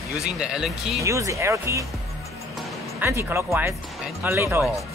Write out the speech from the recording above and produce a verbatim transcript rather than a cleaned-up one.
Using the Allen key. Use the Allen key, anti-clockwise, a little.